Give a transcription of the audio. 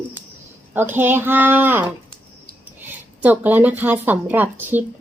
โอเคค่ะ จบกันแล้วนะคะสำหรับคลิป